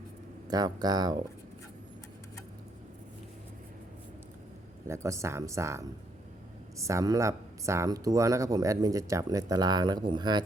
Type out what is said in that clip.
99 แล้วก็ 33สำหรับ 3 ตัวนะครับผมแอดมินจะจับในตารางนะครับผม5